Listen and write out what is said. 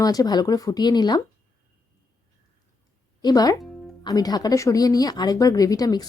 আছে ভালো করে ফুটিয়ে নিলাম। এবার আমি ঢাকাটা সরিয়ে নিয়ে আরেকবার গ্রেভিটা মিক্স।